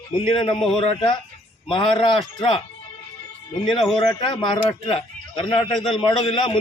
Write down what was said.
ಮುಂದಿನ ನಮ್ಮ ಹೋರಾಟ ಮಹಾರಾಷ್ಟ್ರ. ಮುಂದಿನ ಹೋರಾಟ ಮಹಾರಾಷ್ಟ್ರ, ಕರ್ನಾಟಕದಲ್ಲಿ ಮಾಡೋದಿಲ್ಲ.